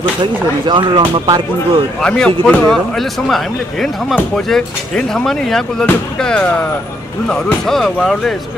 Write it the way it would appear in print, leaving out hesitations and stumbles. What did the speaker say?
छ कि छैन चाहिँ अन्डरग्राउन्डमा पार्किङको? हामी अहिलेसम्म हामीले धेरै ठाउँमा खोजे, धेरै ठाउँमा नै यहाँको ललितपुरका जुनहरू छ उहाँहरूले।